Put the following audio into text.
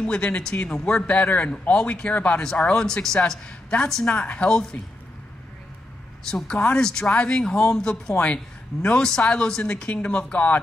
Within a team, and we're better, and all we care about is our own success. That's not healthy. So God is driving home the point, no silos in the kingdom of God.